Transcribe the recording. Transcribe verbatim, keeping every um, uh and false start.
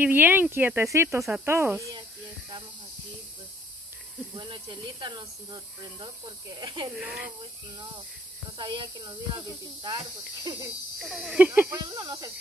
Y bien quietecitos a todos. Sí, aquí estamos aquí, pues. Bueno, Chelita nos sorprendió porque no, pues no, no sabía que nos iba a visitar, porque no, pues uno no se